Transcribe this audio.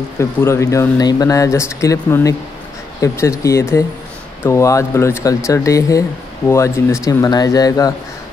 पे पूरा वीडियो नहीं बनाया, जस्ट क्लिप उन्होंने कैप्चर किए थे। तो आज Bloch culture day है, वो आज यूनिवर्सिटी में मनाया जाएगा।